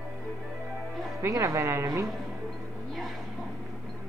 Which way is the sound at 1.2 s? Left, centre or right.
Right.